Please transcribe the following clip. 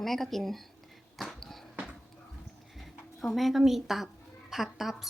แม่ก็กินตับ ของแม่ก็มีตับ ผัดตับ